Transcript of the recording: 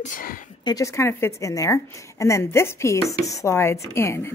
It just kind of fits in there. And then this piece slides in.